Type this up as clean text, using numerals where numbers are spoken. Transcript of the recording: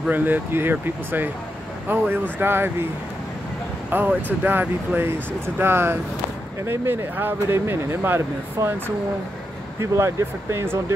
And Lyft, you hear people say, oh, it was divey. Oh, it's a divey place. It's a dive. And they meant it however they meant it. It might have been fun to them. People like different things on